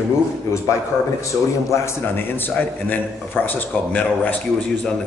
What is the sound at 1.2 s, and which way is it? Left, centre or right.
Speech, left.